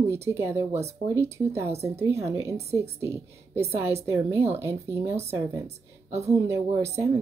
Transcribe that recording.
Together was 42,360, besides their male and female servants, of whom there were 7.